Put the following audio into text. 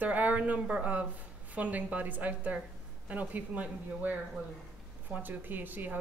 There are a number of funding bodies out there. I know people mightn't be aware, well, if you want to do a PhD, how